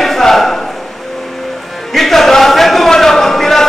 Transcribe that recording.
दिवसात इथं दासेतू माझ्या पत्नीला.